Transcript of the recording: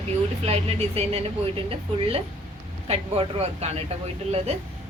Beautiful ആയിട്ടുള്ള design തന്നെ പോയിട്ടുണ്ട്. Full cut border വർക്കാണ് കേട്ടോ പോയിട്ടുള്ളത്.